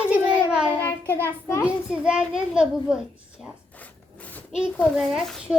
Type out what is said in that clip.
Merhaba arkadaşlar. Bugün sizlerle Labubu açacağız. İlk olarak şu.